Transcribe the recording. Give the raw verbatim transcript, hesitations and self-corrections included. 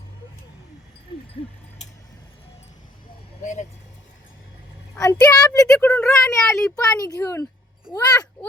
आणि ती आपली तिकडून राणी आली पाणी घेऊन. वा.